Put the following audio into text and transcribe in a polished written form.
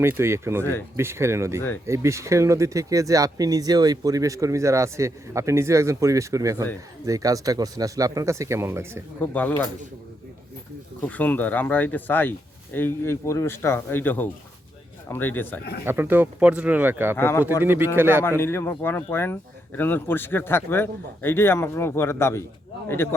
তো এই একটা নদী, বিষখালী নদী। এই বিষখালী নদী থেকে যে আপনি নিজেও এই পরিবেশ কর্মী যারা আছে, আপনি নিজেও একজন পরিবেশ কর্মী, এখন যে এই কাজটা করছেন, আসলে আপনার কাছে কেমন লাগছে? খুব ভালো লাগে, খুব সুন্দর। আমরা এইটা চাই, এই এই পরিবেশটা এইটা হোক, আমরা এইটা চাই। আপনার তো পর্যটন এলাকা, আপনার প্রতিদিনই বিকালে আমার নীলিম পয়েন্ট এটা যেন পরিষ্কার থাকবে, এইটাই আমার উপরের দাবি। এইটা।